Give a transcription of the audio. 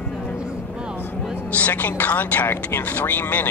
Second contact in 3 minutes.